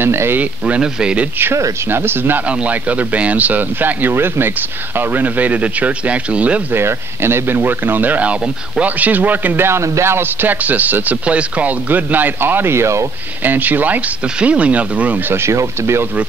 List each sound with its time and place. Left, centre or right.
0.0 s speech: right
0.7 s speech: centre
1.9 s speech: right
2.6 s speech: right
4.1 s speech: right
6.7 s speech: right
9.7 s speech: right
10.5 s speech: right
11.9 s speech: right
12.7 s speech: right
13.4 s speech: right
14.4 s speech: right
15.2 s speech: right
15.5 s speech: right